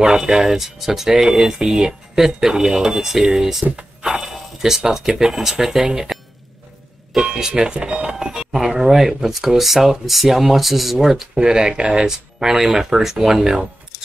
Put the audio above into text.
What up, guys? So today is the fifth video of the series. Just about to get 50 smithing. 50 smithing. Alright, let's go sell it and see how much this is worth. Look at that, guys. Finally, my first 1 mil.